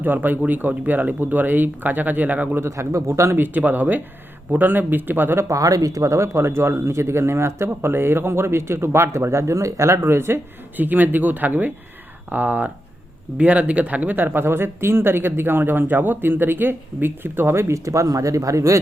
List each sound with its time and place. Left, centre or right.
0.0 s speech: right
2.6 s speech: right
3.4 s speech: right
5.5 s speech: right
10.8 s speech: right
17.7 s speech: right